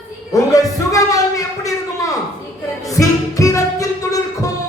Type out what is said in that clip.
உங்கள் சுக வாழ்வு எப்படி இருக்குமா? சீக்கிரத்தில் துளிர்க்கும்.